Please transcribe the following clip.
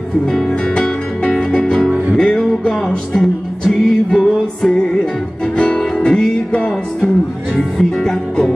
Eu gosto de você e gosto de ficar com.